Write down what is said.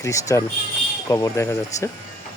খ্রিস্টান কবর দেখা যাচ্ছে।